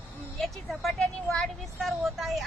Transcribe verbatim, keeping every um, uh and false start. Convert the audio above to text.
याची झपाट्याने वाढ विस्तार होत आहे.